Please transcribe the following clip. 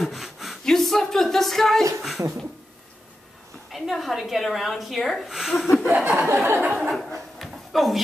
You slept with this guy? I know how to get around here. Oh,